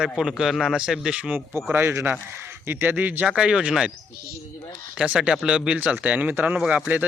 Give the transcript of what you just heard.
पुणकर, नानासाहेब देशमुख, पोकरा योजना इत्यादी ज्या काही योजना आहेत त्यासाठी आपलं बिल चालतं आहे. आणि मित्रांनो बघा, आपल्या इथं.